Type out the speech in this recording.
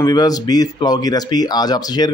Viewers, beef pulao की recipe आज आपसे शेयर।